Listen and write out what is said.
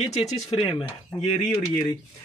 ये chassis frame है, ये रही और ये रही।